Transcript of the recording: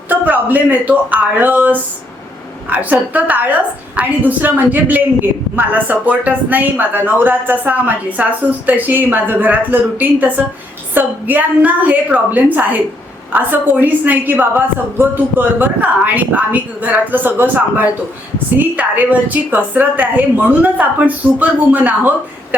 Problem येतो आळस, सतत आळस. आणि दुसरं म्हणजे ब्लेम गेम. मला सपोर्टच नाही, माझा नवराच तसा, माझी सासूच तशी, माझं घरातलं रुटीन तसं. सगळ्यांना हे प्रॉब्लेम्स आहेत. असं कोणीच नाही की बाबा सगळं तू कर बरं का आणि आम्ही घरातलं सगळं सांभाळतो. ही तारेवरची कसरत आहे, म्हणूनच आपण सुपर वुमन आहोत.